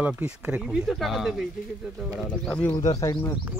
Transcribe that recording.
वाला piece crack हो गया। अभी उधर साइड में।